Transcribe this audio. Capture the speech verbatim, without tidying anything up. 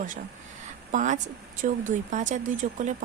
বসাও। পাঁচ যোগ দুই, পাঁচ আর দুই যোগ করলে।